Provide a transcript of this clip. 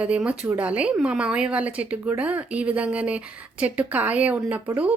అదేమో చూడాలి. మా మామయ్య వాళ్ళ చెట్టుకు కూడా ఈ విధంగానే చెట్టు కాయ ఉన్నప్పుడు